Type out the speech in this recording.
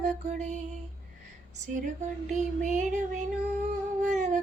ಕೊಡೆ, ಸೆರಗೊಡ್ಡಿ ಬೇಡುವೆನು ವರವ.